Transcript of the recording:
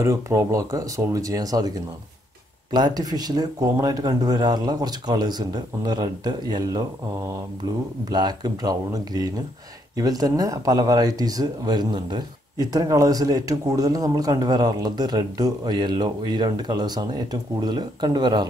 ഒരു പ്രോബ്ലമൊക്കെ സോൾവ് ചെയ്യാൻ സാധിക്കുന്നതാണ്. പ്ലാറ്റി ഫിഷിൽ കോമൺ ആയിട്ട് കണ്ടുവരാറുള്ള കുറച്ച് കളേഴ്സ് ഉണ്ട്. ഒന്ന് red, yellow, blue, black, brown, green. ഇവയിൽ തന്നെ പല വെറൈറ്റീസ് വരുന്നുണ്ട്. ഇത്തരം കളേഴ്സിൽ ഏറ്റവും കൂടുതൽ നമ്മൾ കണ്ടുവരാറുള്ളത് റെഡ്, യെല്ലോ, ഈ രണ്ട് കളേഴ്സാണ് ഏറ്റവും കൂടുതൽ കണ്ടുവരാറുള്ളത്.